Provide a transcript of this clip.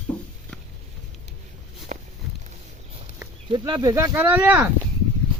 કેટલા ભેગા કર્યા લ્યા?